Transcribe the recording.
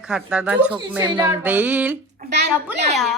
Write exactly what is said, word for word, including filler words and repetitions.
Kartlardan çok, memnun değil. Ben Ya bu ne ya?